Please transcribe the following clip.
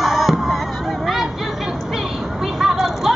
As you can see, we have a